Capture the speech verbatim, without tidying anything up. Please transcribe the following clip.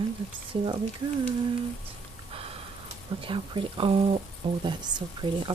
Let's see what we got. Look how pretty. Oh, oh, that's so pretty.